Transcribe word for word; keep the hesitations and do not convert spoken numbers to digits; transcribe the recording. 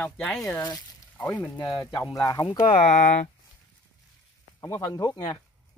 Trái ổi mình trồng là không có không có phân thuốc nha.